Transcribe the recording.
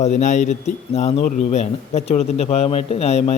10,400 രൂപയാണ്. കച്ചവടത്തിന്റെ ഭാഗമായിട്ട് ന്യായമായ.